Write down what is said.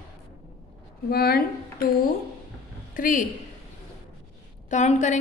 1 2 3 count करेंगे।